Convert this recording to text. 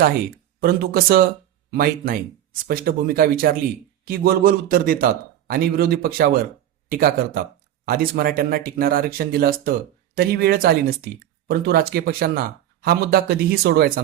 आहे, परंतु कसं माहीत नाही. स्पष्ट भूमिका विचारली की गोल गोल उत्तर देतात आणि विरोधी पक्षावर टीका करतात. आधीच मराठ्यांना टिकणारं आरक्षण दिलं असतं तर ही वेळच आली नसती, परंतु राजकीय पक्षांना हा मुद्दा कधीही सोडवायचा.